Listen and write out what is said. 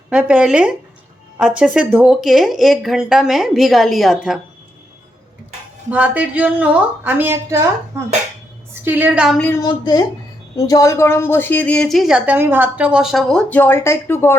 मैं पहले अच्छे से धो के 1 घंटा में भिगा लिया था। ভাতের জন্য আমি একটা স্টিলের গামলির মধ্যে জল গরম বসিয়ে দিয়েছি, যাতে আমি ভাতটা বসাবো। জলটা একটু গরম।